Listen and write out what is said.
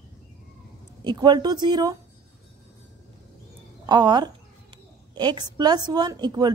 equal to 0 or x plus 1 equal.